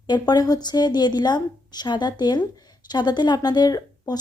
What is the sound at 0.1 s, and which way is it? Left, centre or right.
A woman's voice, left.